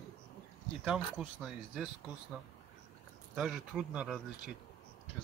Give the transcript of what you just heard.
И там вкусно, и здесь вкусно. Даже трудно различить.